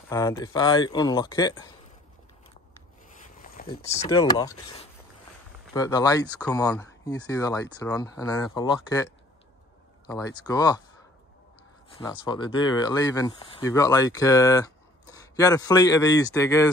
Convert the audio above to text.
And if I unlock it, it's still locked, but the lights come on. You see the lights are on, and then if I lock it, the lights go off. And that's what they do. It'll even, you've got like, if you had a fleet of these diggers,